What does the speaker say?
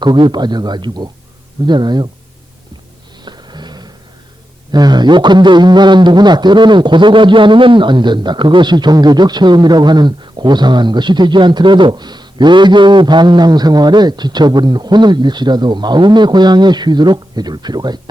거기에 빠져가지고 그러잖아요. 요컨대 인간은 누구나 때로는 고독하지 않으면 안 된다. 그것이 종교적 체험이라고 하는 고상한 것이 되지 않더라도 외교의 방랑 생활에 지쳐버린 혼을 일시라도 마음의 고향에 쉬도록 해줄 필요가 있다.